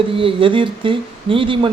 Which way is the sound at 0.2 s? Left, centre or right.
Right.